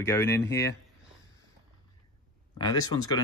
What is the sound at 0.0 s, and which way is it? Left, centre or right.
Speech, centre.